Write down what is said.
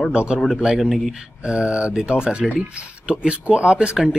Docker वो deploy करने की देता हो फैसिलिटी। तो इसको आप इस कंटेनर।